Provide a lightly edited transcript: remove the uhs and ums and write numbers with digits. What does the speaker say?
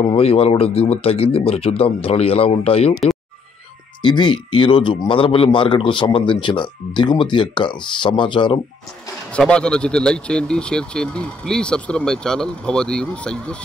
ఇవాళ కూడా దిగుమతి తగ్గింది. మరి చూద్దాం ధరలు ఎలా ఉంటాయో. ఇది ఈరోజు మదనపల్లి మార్కెట్కు సంబంధించిన దిగుమతి యొక్క సమాచారం. సమాచారం నచ్చితే లైక్ చేయండి, షేర్ చేయండి. Please subscribe my channel. భవదీయుడు Syed.